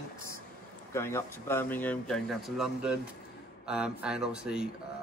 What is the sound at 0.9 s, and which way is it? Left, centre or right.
Speech, centre.